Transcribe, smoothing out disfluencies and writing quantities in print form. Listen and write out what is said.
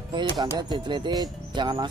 Oke, ganti diteliti, jangan langsung.